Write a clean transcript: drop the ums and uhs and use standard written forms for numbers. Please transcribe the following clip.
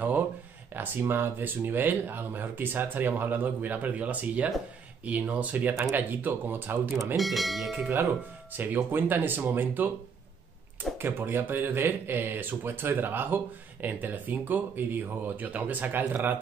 Así más de su nivel, a lo mejor quizás estaríamos hablando de que hubiera perdido la silla y no sería tan gallito como está últimamente. Y es que, claro, se dio cuenta en ese momento que podía perder su puesto de trabajo en Telecinco y dijo: yo tengo que sacar el